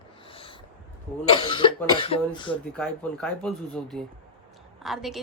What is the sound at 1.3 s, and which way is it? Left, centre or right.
A woman's voice, centre.